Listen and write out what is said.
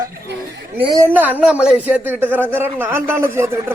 நீ என்ன அண்ணாமலையை சேர்த்துக்கிட்டு இருக்கிற, நான் தானே சேர்த்துக்கிட்டு.